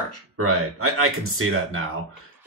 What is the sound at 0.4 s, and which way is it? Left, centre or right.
Speech, right.